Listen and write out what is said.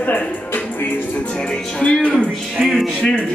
Huge, huge, huge.